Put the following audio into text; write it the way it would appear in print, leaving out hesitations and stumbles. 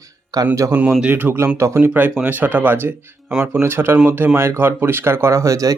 কারণ যখন মন্দিরে ঢুকলাম তখনই প্রায় 5:45 বাজে। আমার 5:45-র মধ্যে মায়ের ঘর পরিষ্কার করা হয়ে যায়।